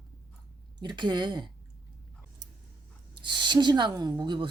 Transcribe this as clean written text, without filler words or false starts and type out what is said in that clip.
이렇게 싱싱한 목이버섯.